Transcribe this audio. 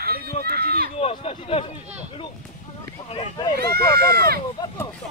Allez, Noah, continue, Noah, continue. Allez, bats-toi, bats-toi, bats-toi.